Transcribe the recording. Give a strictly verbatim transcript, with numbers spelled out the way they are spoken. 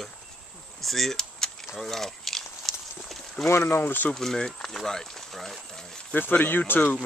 You see it? Turn it off. The one and only Super Nick. You're right, right, right. This for the YouTube.